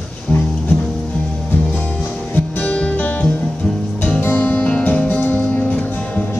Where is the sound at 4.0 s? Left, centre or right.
Left.